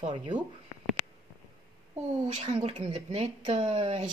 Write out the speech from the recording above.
For You. وش حنقول لكم البنات.